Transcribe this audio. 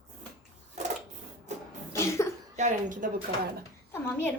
Yaren'inki de bu kadardı. Tamam, yarın.